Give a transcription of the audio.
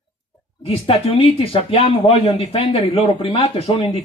Gli Stati Uniti, sappiamo, vogliono difendere il loro primato e sono in